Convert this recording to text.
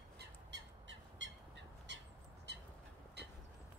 (no speech)